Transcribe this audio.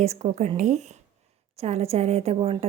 చేసుకోకండి. చాలా చాలా అయితే బాగుంటుంది.